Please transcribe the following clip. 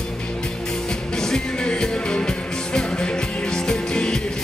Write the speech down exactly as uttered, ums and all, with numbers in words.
Zien ik een mens voor de eerste keer.